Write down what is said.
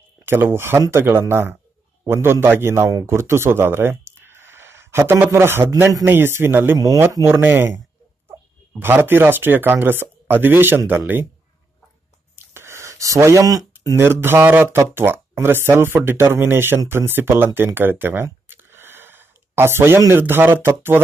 ಕೆಲವು ಹಂತಗಳನ್ನು ಒಂದೊಂದಾಗಿ ನಾವು ಗುರುತಿಸೋದಾದರೆ, 1918ನೇ ಇಸ್ವಿನಲ್ಲಿ 33ನೇ ಭಾರತೀಯ ರಾಷ್ಟ್ರೀಯ ಕಾಂಗ್ರೆಸ್ ಅಧಿವೇಶನದಲ್ಲಿ ಸ್ವಯಂ ನಿರ್ಧಾರ ತತ್ವ, ಅಂದ್ರೆ self determination principal ಅಂತ ಏನ್ ಕರಿತೇವೆ, ಆ ಸ್ವಯಂ ನಿರ್ಧಾರ ತತ್ವದ.